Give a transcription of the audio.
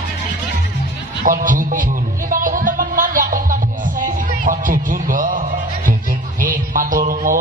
Kon jujul. 5.000 temenan yakin kan bisa. Kon jujul lho. Jujul nggih matur.